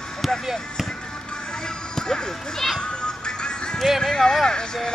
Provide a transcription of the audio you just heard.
Entra 100. Bien, venga, va. Desde